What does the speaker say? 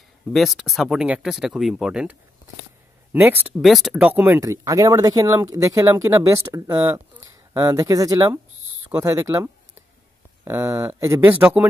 Best supporting actress, এটা খুবই important. Next best documentary, আগে আমরা দেখে এলাম কি না বেস্ট দেখে এসেছিলাম, কোথায় দেখলাম, এই যে বেস্ট ডকুমেন্টারি।